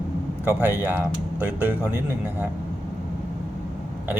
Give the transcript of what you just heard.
ก็พยายามตื้อๆเขานิดนึงนะฮะ